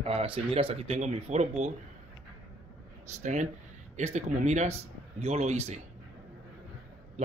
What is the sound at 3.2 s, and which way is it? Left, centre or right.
Speech, right.